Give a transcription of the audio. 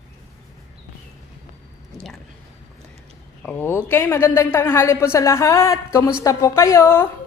Yan. Okay, magandang tanghali po sa lahat. Kumusta po kayo?